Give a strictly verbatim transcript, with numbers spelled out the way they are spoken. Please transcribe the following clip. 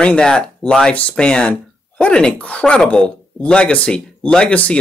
During that lifespan, what an incredible legacy, legacy.